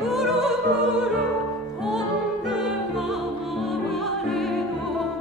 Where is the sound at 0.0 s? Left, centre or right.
Centre.